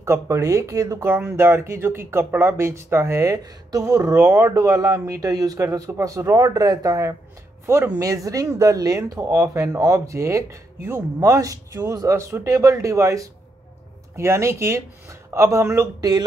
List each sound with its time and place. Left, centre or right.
0.0 s speech: right
1.3 s speech: right
4.5 s speech: right
5.9 s speech: right
7.6 s speech: right
8.0 s speech: right
12.2 s speech: right
12.4 s speech: right
16.0 s speech: right